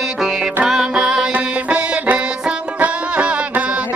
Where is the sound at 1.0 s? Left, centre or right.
Centre.